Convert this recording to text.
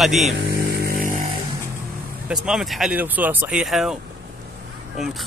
قديم بس ما متحلله بصورة صحيحه.